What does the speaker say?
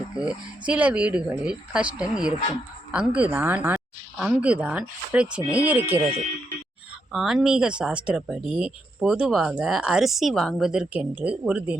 சில வீடுகளில் கஷ்டம் இருக்கும். அங்குதான் பிரச்சனை இருக்கிறது. ஆன்மீக சாஸ்திரப்படி பொதுவாக அரிசி வாங்குவதற்கென்று ஒரு தினம்.